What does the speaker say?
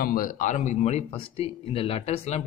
நம்ம ஆரம்பிக்கும் முன்னாடி ஃபஸ்ட்டு இந்த லெட்டர்ஸ்லாம்.